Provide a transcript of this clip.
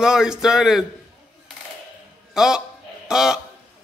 No, he started. Oh, oh.